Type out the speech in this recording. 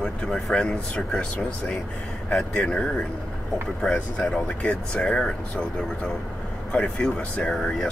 Went to my friends for Christmas. They had dinner and opened presents, had all the kids there, and so there was quite a few of us there.